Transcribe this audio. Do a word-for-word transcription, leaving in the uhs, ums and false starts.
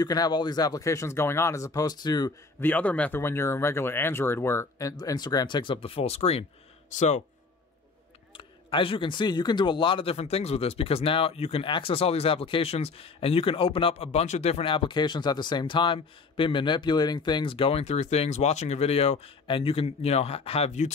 You can have all these applications going on as opposed to the other method when you're in regular Android where Instagram takes up the full screen. So as you can see, you can do a lot of different things with this because now you can access all these applications and you can open up a bunch of different applications at the same time, be manipulating things, going through things, watching a video, and you can, you know, have YouTube.